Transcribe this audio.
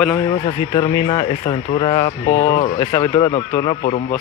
Bueno amigos, así termina esta aventura nocturna por un bosque.